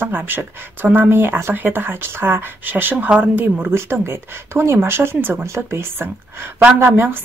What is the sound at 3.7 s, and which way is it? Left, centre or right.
Speech, right.